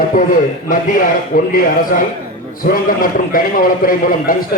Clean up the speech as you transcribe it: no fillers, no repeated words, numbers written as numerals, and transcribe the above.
தற்போது மத்திய ஒன்றிய அரசால் சுரங்கம் மற்றும் கனிம வளத்துறை மூலம் டங்ஸ்டன்.